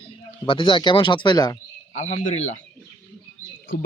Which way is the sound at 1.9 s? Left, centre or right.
Left.